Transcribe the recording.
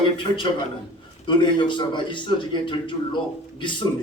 펼쳐가는 은혜 역사가 있어지게 될 줄로 믿습니다.